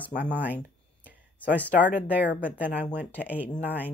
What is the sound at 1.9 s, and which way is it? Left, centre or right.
Speech, centre.